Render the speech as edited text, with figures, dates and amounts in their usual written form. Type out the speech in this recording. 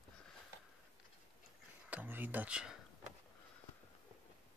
Tam widać.